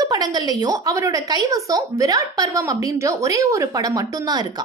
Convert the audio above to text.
படங்கள்லயும் அவரோட கைவசம் விராட் பர்வம் அப்படின்ற ஒரே ஒரு படம் மட்டும்தான் இருக்கா.